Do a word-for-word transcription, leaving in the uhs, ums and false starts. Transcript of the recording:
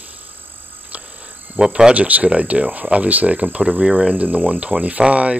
What projects could I do? Obviously, I can put a rear end in the one twenty-five.